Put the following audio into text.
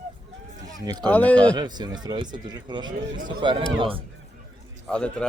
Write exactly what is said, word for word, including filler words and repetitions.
Але- Ніхто не каже, всі настроюються, дуже хороший суперник у нас. Але треба.